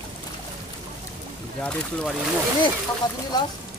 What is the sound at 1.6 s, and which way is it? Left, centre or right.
Speech, centre.